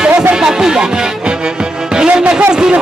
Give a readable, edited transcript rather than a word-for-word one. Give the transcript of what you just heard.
Va a ser papilla. Y el mejor cirujano.